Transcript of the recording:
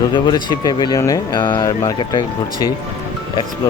ঢুকে পড়েছি প্যাভিলিয়নে আর মার্কেটটা ঘুরছি, এক্সপ্লোর।